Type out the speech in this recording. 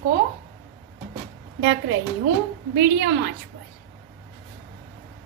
को ढक रही हूँ मीडियम आंच पर।